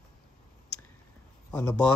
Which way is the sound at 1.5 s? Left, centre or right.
Centre.